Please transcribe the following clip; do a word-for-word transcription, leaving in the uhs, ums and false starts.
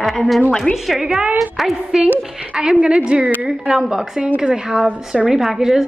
And then let me show you guys. I think I am gonna do an unboxing because I have so many packages.